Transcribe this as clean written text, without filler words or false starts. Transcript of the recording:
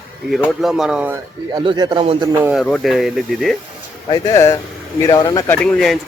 ఈ రోడ్లో మనం ఈ అల్లూరి సీతారామ వంతెన రోడ్డు వెళ్ళిద్ది ఇది. అయితే మీరు ఎవరన్నా కటింగ్లు చేయించుకో.